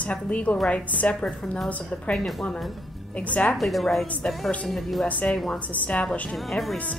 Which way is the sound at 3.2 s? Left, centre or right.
Left.